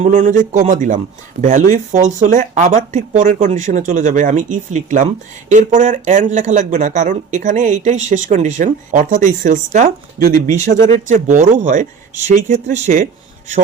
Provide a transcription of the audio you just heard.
অনুযায়ী কমা দিলাম। Value if false হলে আবার ঠিক পরের কন্ডিশনে চলে যাবে, আমি ইফ লিখলাম। এরপরে আর অ্যান্ড লেখা লাগবে না, কারণ এখানে এইটাই শেষ কন্ডিশন। অর্থাৎ এই সেলসটা যদি 20,000-এর চেয়ে বড় হয় সেই ক্ষেত্রে সে